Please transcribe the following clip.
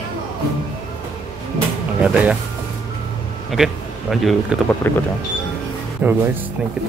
Nggak ada ya. Oke, lanjut ke tempat berikutnya. Yo guys, ini kita